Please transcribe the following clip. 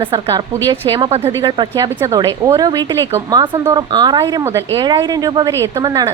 സർക്കാർ പുതിയ ക്ഷേമ പദ്ധതികൾ പ്രഖ്യാപിച്ചതോടെ ഓരോ വീട്ടിലേക്കും മാസം തോറും 6000 മുതൽ 7000 രൂപ വരെ എത്തുമെന്നാണ്.